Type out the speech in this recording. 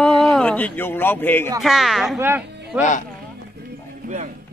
เหมือนยิ่งยงร้องเพลงอะ ค่ะ เฟื่องเฟื่อง